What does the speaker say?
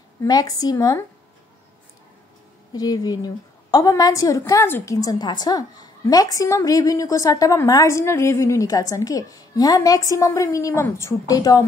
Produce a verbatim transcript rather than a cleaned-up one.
Maximum revenue अब मान्छेहरू कहाँ झुक्किन्छन् थाहा छ? म्याक्सिमम रेभेन्यूको सट्टामा मार्जिनल रेभेन्यू निकाल्छन् कि। यहाँ म्याक्सिमम र मिनिमम छुट्टै टर्म।